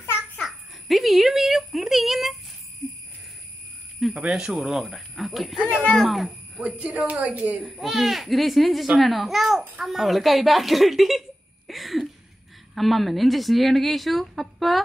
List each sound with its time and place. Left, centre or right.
0.4 s a sound: centre
4.3 s a child's voice: centre
6.6 s a woman's voice: right
7.6 s a child's voice: centre